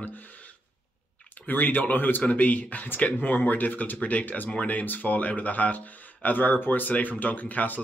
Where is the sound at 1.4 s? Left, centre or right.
Left.